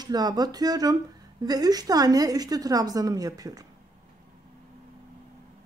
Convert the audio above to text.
Boşluğa batıyorum ve 3 tane üçlü trabzanımı yapıyorum.